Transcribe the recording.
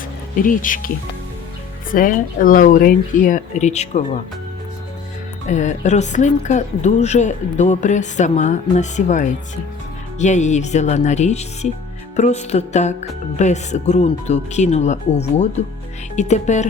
Річки. Це Лаурентія річкова. Рослинка дуже добре сама насівається. Я її взяла на річці, просто так, без ґрунту кинула у воду, і тепер